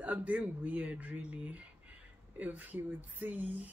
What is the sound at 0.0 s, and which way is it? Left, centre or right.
A woman's voice, centre.